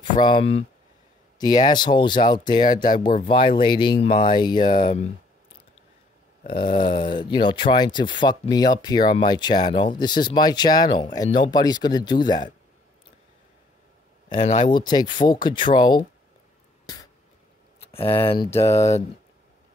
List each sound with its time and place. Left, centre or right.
0.2 s speech: left
2.7 s speech: left
3.5 s speech: left
6.6 s speech: left
14.3 s speech: left
16.8 s a sound: centre
17.7 s speech: left
18.5 s speech: centre